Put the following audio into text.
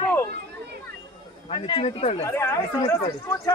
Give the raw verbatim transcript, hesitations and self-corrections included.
నెత్తినెత్తుతాడులే, నెత్తినెత్తుతాడు.